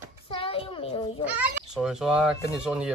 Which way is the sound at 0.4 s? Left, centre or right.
Centre.